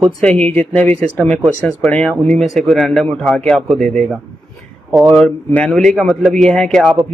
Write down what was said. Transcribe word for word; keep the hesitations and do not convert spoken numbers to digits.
खुद से ही जितने भी सिस्टम में क्वेश्चंस पड़े हैं उन्हीं में से कोई रैंडम उठा के आपको दे देगा। और मैनुअली का मतलब ये है कि आप अपनी।